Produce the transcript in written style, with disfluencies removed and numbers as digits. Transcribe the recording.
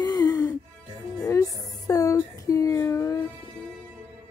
You're so cute.